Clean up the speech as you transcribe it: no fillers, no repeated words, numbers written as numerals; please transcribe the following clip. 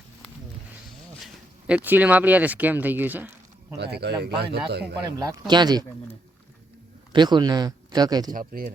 એકચ્યુઅલીમાં આપણી યાર સ્કેમ થઈ ગયું છે. ક્યાંથી? ભીખું ને ટકેથી. છાપરી.